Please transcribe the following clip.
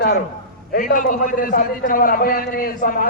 రెండో బహుమతిని సాధించిన వారు అభయాంజనేయ స్వామి.